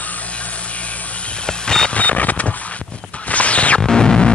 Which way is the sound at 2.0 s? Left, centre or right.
Left.